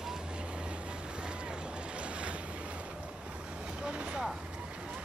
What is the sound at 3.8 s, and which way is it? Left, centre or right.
Vehicle, right.